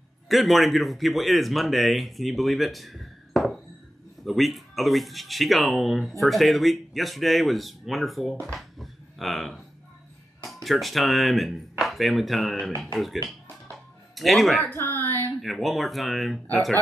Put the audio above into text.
Good morning, beautiful people. It is Monday. Can you believe it? The week, other week, she gone. First day of the week. Yesterday was wonderful. Church time and family time, and it was good. Anyway. Walmart time. And Walmart time. That's our